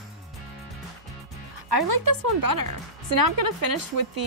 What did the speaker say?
I like this one better. So now I'm gonna finish with the